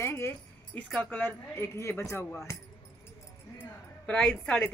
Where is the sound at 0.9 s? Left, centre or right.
Left.